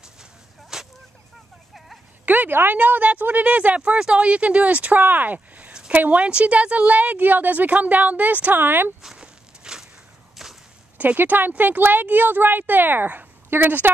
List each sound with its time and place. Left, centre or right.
0.0 s whip: centre
2.2 s a woman's voice: right
5.0 s a woman's voice: right
9.0 s walk: centre
10.3 s whip: centre
11.1 s a woman's voice: right